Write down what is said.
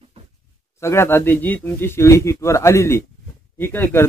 सगळ्यात आधी जी तुमची शेळी हिटवर आलेली ही काय करते?